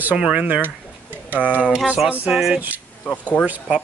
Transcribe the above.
Somewhere in there. We have some sausage, of course,